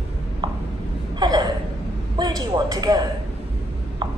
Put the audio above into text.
Hello. Where do you want to go?